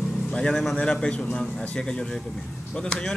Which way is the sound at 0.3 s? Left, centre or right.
Centre.